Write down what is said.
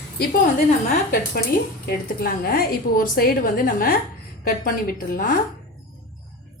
இப்போ வந்து நம்ம கட் பண்ணி எடுத்துக்கலாங்க. இப்போ ஒரு சைடு வந்து நம்ம கட் பண்ணி விட்டுடலாம்.